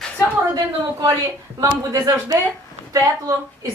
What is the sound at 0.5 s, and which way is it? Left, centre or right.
A woman's voice, right.